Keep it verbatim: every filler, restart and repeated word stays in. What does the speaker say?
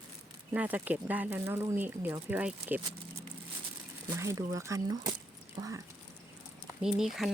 น่าจะเก็บได้แล้วเนาะลูกนี้ เดี๋ยวพี่อ้อยเก็บ มาให้ดูแล้วกันเนาะ ว่า มินิข